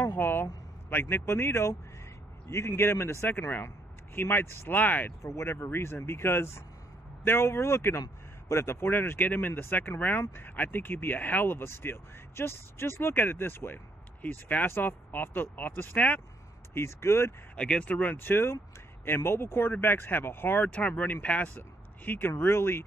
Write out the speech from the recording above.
Haul, like Nik Bonitto, you can get him in the second round. He might slide for whatever reason because they're overlooking him. But if the 49ers get him in the second round, I think he'd be a hell of a steal. Just look at it this way. He's fast off the snap. He's good against the run too. And mobile quarterbacks have a hard time running past him. He can really